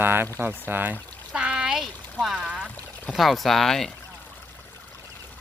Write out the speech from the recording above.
ซ้ายพระเท่าซ้าย ซ้ายขวา พระเท่าซ้าย